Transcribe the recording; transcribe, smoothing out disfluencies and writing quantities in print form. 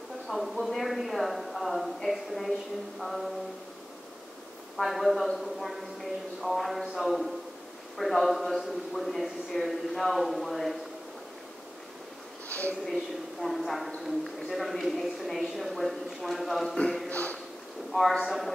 Oh, will there be a explanation of like what those performance measures are? So for those of us who wouldn't necessarily know what exhibition performance opportunities, is there going to be an explanation of what each one of those measures are somewhere?